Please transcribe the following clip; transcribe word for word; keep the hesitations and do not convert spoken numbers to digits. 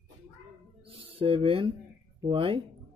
seven y.